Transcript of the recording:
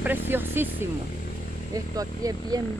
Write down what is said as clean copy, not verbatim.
Preciosísimo. Esto aquí es bien